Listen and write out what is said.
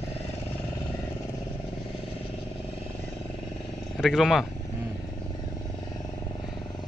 இறக்கிறோமா?